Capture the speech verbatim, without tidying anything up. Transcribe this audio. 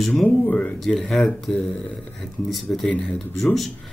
المجموع ديال هاد هاد النسبتين هادو بجوج.